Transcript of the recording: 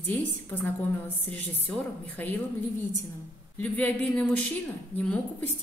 Здесь познакомилась с режиссером Михаилом Левитиным. Любвеобильный мужчина не мог упустить.